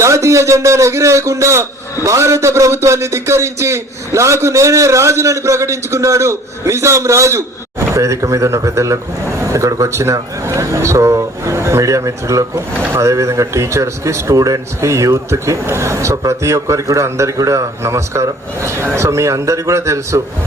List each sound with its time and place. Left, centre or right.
0.0 s a man's voice: right